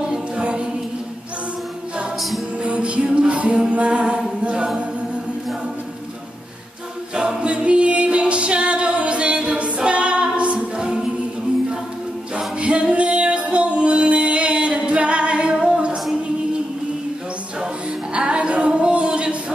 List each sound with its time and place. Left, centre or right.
0.1 s choir: centre
2.6 s music: right
7.2 s a capella: centre
12.5 s music: right
18.1 s music: right
18.7 s a sound: right